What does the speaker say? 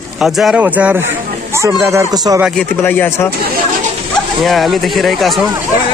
हजारौँ हजार श्रमदाताहरूको सहभागी यति बेला यहाँ छ। यहाँ हामी देखिरहेका छौँ।